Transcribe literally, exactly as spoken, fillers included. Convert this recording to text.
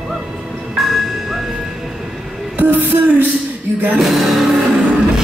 But first, you got.